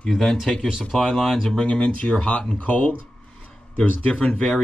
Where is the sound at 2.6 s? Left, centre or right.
Left.